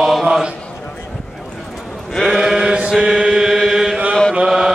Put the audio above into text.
Hommage. Et s'il te plaît.